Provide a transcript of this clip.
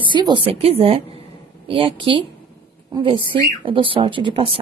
Se você quiser. E aqui, vamos ver se eu dou sorte de passar.